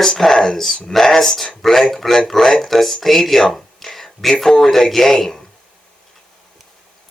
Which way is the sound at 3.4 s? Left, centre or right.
Centre.